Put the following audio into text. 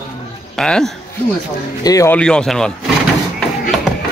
ہیں؟ اے ہولیاں ہوسن ول۔